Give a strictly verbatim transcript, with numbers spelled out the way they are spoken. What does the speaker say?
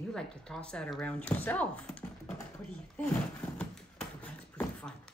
You like to toss that around yourself. What do you think? Oh, that's pretty fun.